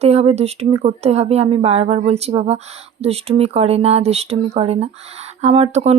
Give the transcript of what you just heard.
হবে, দুষ্টুমি করতে হবে। আমি বারবার বলছি বাবা দুষ্টুমি করে না, দুষ্টুমি করে না। আমার তো কোনো।